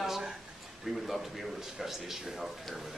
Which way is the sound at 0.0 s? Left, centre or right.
Centre.